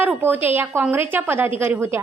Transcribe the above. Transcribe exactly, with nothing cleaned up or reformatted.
रुपवते या काँग्रेसच्या पदाधिकारी होत्या.